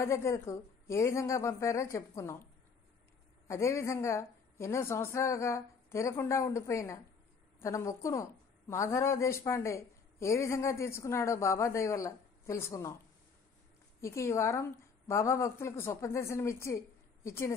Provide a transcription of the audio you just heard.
దగ్గరకు ఏ విధంగా పంపారో చెప్పుకున్నాం. అదేవిధంగా ఎన్నో సంవత్సరాలుగా తీరకుండా ఉండిపోయిన తన మొక్కును మాధవరావు దేశపాండే ఏ విధంగా తీర్చుకున్నాడో బాబా దయ వల్ల తెలుసుకున్నాం. ఇక ఈ వారం బాబా భక్తులకు స్వప్న దర్శనమిచ్చి ఇచ్చిన